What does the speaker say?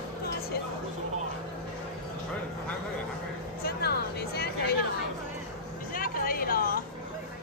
多少钱？不说话。可以，还可以，还可以。真的哦，你现在可以了，你现在可以了。